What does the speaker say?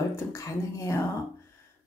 월등 가능해요.